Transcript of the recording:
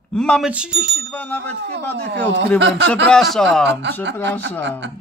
Mamy 32, nawet chyba dychę odkryłem. Przepraszam, przepraszam.